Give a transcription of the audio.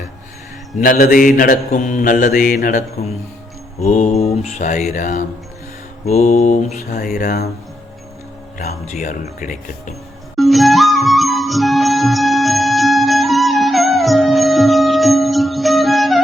நல்லதே நடக்கும், நல்லதே நடக்கும். ஓம் சாய்ராம், ஓம் சாய்ராம். ராம்ஜி அருள் கிடைக்கட்டும்.